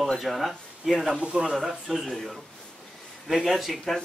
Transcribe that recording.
Olacağına yeniden bu konuda da söz veriyorum. Ve gerçekten.